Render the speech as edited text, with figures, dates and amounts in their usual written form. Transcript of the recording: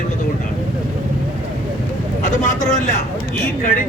ഉള്ളതുകൊണ്ടാണ്. അത് മാത്രമല്ല, ഈ കഴിഞ്ഞ